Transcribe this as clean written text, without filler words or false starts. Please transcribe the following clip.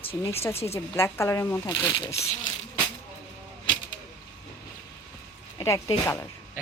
Next আছে যে black কালারের মধ্যে একটা ড্রেস, এটা একটাই কালার।